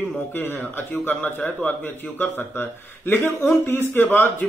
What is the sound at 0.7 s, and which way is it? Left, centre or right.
Speech, left.